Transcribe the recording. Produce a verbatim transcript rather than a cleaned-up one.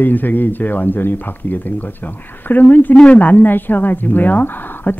인생이 이제 완전히 바뀌게 된 거죠. 그러면 주님을 만나셔가지고요. 네.